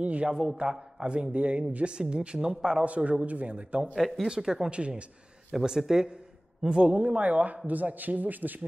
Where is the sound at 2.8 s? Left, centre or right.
Right.